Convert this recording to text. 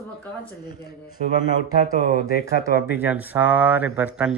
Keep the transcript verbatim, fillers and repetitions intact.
कहाँ चले गए? सुबह मैं उठा तो देखा तो अम्मी जान सारे बर्तन।